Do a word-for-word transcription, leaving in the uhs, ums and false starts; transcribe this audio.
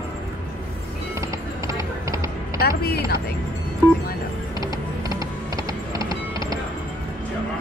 That'll be nothing. Nothing lined up.